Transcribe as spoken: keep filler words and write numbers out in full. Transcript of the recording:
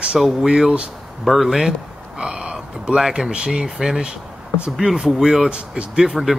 X O Wheels Berlin, uh, the black and machine finish. It's a beautiful wheel. It's, it's different than